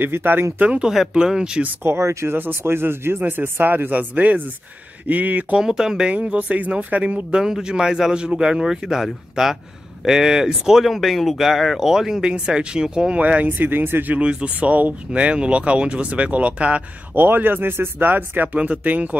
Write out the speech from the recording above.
Evitarem tanto replantes, cortes, essas coisas desnecessárias às vezes, e como também vocês não ficarem mudando demais elas de lugar no orquidário, tá? Escolham bem o lugar, olhem bem certinho como é a incidência de luz do sol, né, no local onde você vai colocar. Olhe as necessidades que a planta tem.